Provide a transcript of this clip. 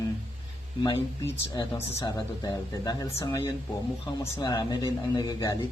Ma-impeach etong si Sara Duterte dahil sa ngayon po mukhang mas marami rin ang nagagalit.